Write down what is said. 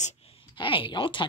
Hey, don't touch.